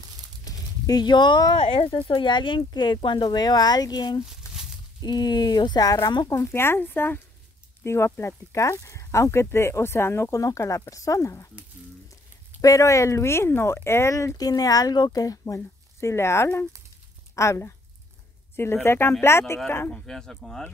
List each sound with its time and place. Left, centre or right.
0.5 s a sound: left
2.2 s speech: left
4.4 s a sound: left
5.0 s speech: left
6.2 s speech: left
7.8 s speech: left
10.3 s speech: left
12.6 s speech: left
14.1 s speech: left
18.9 s speech: left
19.9 s speech: centre